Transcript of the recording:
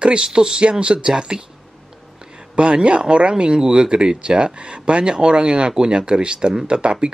Kristus yang sejati. Banyak orang minggu ke gereja, banyak orang yang ngakunya Kristen, tetapi